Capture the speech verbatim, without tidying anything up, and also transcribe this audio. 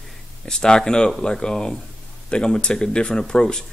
and stocking up. Like, um, I think I'm gonna take a different approach.